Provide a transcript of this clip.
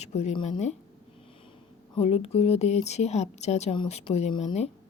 পরিমাণে। হলুদ গুঁড়ো দিয়েছি হাফ চা চামচ পরিমাণে।